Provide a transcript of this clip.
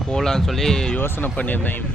போகலான்னு சொல்லி யோசனை பண்ணியிருந்தேன்.